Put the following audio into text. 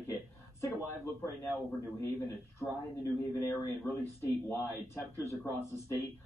Let's take a live look right now over New Haven. It's dry in the New Haven area and really statewide. Temperatures across the state.